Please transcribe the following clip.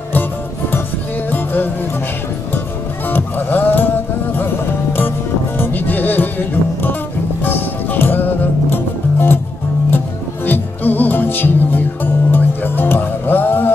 Нас лето решило порадовать, неделю потряс жаром, и тучи не ходят пора.